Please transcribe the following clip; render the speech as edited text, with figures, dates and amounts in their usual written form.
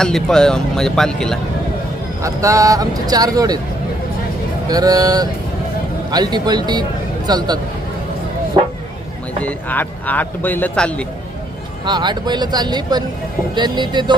चालली म्हणजे पालखीला? आता आमचे चार जोड आहेत, तर आलटी पलटी चालतात. म्हणजे आठ आठ बैल चालली. हा, आठ बैल चालली, पण त्यांनी ते दोन.